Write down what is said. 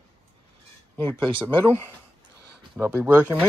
New piece of metal that I'll be working with.